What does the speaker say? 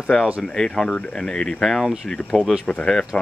4,880 pounds. You could pull this with a half-ton